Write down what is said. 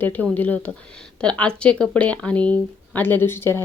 ते ठेवून दिलं होतं. तर आजचे कपडे आणि आदल्या दिवशीचे राहिले.